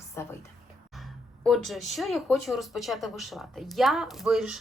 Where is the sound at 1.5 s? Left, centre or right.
Centre.